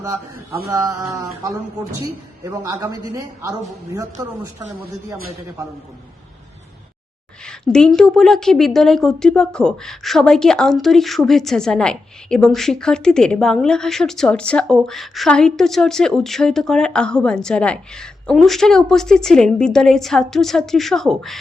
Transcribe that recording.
আমরা পালন করছি এবং আগামী দিনে আরও বৃহত্তর অনুষ্ঠানের মধ্যে দিয়ে আমরা এটাকে পালন করব। দিনটি উপলক্ষে বিদ্যালয় কর্তৃপক্ষ সবাইকে আন্তরিক শুভেচ্ছা জানায় এবং শিক্ষার্থীদের বাংলা ভাষার চর্চা ও সাহিত্য চর্চায় উৎসাহিত করার আহ্বান জানায়। অনুষ্ঠানে উপস্থিত ছিলেন বিদ্যালয়ের ছাত্রছাত্রী সহ।